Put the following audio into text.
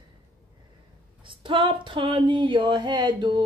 Stop turning your head o.